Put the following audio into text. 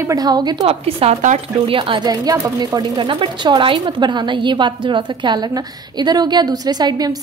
बढ़ाओगे तो आपकी 7-8 डोरियाँ आ जाएंगी, आप अपने अकॉर्डिंग करना, बट चौड़ाई मत बढ़ाना, ये बात थोड़ा सा ख्याल रखना। इधर हो गया, दूसरे साइड भी हम।